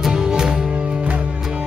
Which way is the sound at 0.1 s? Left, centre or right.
Centre.